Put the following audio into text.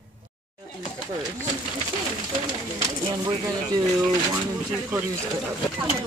And first. And we're going to do 1 3/4.